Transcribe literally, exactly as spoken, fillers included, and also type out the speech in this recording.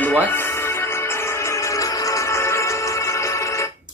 Luas.